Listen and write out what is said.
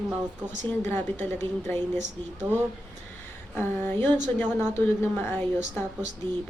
Mouth ko kasi nga grabe talaga yung dryness dito. Yun, so hindi ako nakatulog ng maayos. Tapos di